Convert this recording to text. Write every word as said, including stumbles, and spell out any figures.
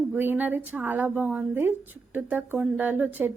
Greenery చాలా బాగుంది. చుట్టూతా కొండలు, చెట్లు.